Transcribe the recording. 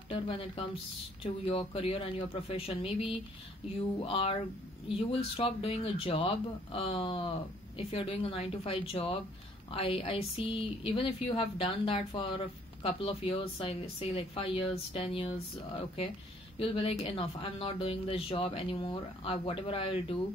When it comes to your career and your profession, maybe you will stop doing a job. If you're doing a 9 to 5 job, I see even if you have done that for a couple of years, I say like 5 years, 10 years, okay, you'll be like, enough, I'm not doing this job anymore. Whatever I will do.